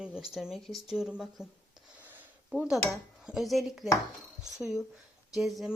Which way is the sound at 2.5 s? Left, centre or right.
Centre.